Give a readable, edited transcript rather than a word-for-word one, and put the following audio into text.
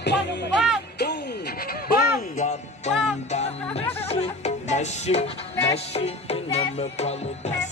Bum, bum, a bunda mexe, mexe, mexe, e no meu colo desce.